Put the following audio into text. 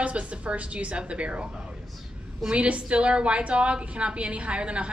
But it's the first use of the barrel. Oh, yes. When we distill our White Dog, it cannot be any higher than